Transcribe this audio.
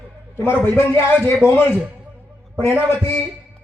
કે મારો ભાઈબંધ જે આવ્યો છે એ બ્રાહ્મણ છે, પણ એના વતી.